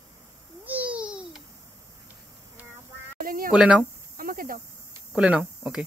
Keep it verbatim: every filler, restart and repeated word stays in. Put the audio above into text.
কোলে নাও, আমাকে দাও, কোলে নাও। ওকে।